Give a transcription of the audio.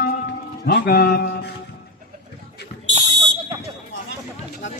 Mangga.